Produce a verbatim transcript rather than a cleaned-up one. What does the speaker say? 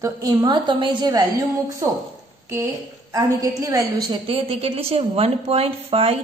તો એમાં તમે જે વેલ્યુ મૂકશો કે આની કેટલી વેલ્યુ છે તે તે કેટલી છે one point five.